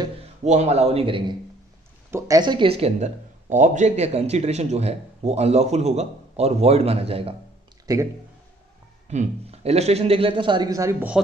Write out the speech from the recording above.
वो हम अलाउ नहीं करेंगे। तो ऐसे केस के अंदर ऑब्जेक्ट या कंसिडरेशन जो है वो अनलॉफुल होगा और वॉइड माना जाएगा, ठीक है। इलस्ट्रेशन देख लेते हैं सारी की सारी, बहुत।